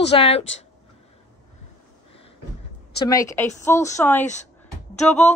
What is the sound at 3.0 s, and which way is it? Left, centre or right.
Speech, centre.